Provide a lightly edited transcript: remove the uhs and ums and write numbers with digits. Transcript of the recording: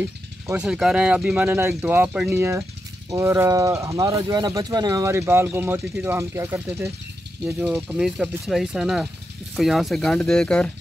कोशिश कर रहे हैं। अभी मैंने ना एक दुआ पढ़नी है और हमारा जो है ना बचपन में हमारी बाल गुम होती थी तो हम क्या करते थे, ये जो कमीज़ का पिछला हिस्सा है ना, इसको यहाँ से गंढ देकर।